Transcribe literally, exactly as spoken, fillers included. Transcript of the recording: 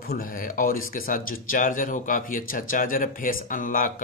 है। और इसके साथ जो चार्जर है वो काफ़ी अच्छा चार्जर है, फेस अनलॉक।